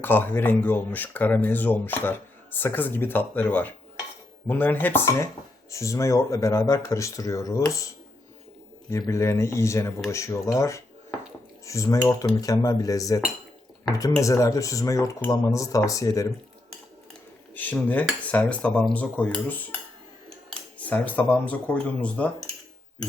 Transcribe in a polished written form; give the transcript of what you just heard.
Kahverengi olmuş, karamelize olmuşlar. Sakız gibi tatları var. Bunların hepsini süzme yoğurtla beraber karıştırıyoruz. Birbirlerine iyicene bulaşıyorlar. Süzme yoğurt da mükemmel bir lezzet. Bütün mezelerde süzme yoğurt kullanmanızı tavsiye ederim. Şimdi servis tabağımıza koyuyoruz. Servis tabağımıza koyduğumuzda